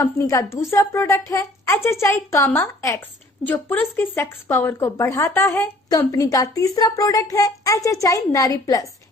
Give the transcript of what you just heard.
Company का दूसरा product है HHI कामा X, जो पुरुष की सेक्स पावर को बढ़ाता है। कंपनी का तीसरा प्रोडक्ट है HHI नारी प्लस।